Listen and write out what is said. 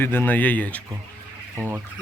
Віддане яєчко. От.